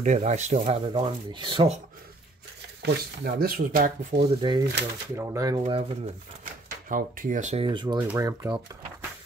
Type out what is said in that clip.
Did. I still had it on me. So, of course, now this was back before the days of, you know, 9/11 and how TSA is really ramped up.